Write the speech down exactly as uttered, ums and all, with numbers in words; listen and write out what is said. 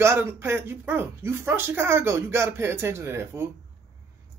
Gotta pay, you bro, you from Chicago. You gotta pay attention to that, fool.